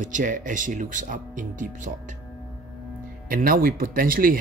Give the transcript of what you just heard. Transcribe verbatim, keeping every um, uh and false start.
Chair as she looks up in deep thought. And now we potentially